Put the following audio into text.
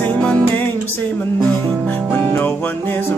Say my name, when no one is.